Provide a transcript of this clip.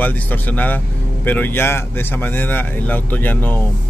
Distorsionada, pero ya de esa manera el auto ya no.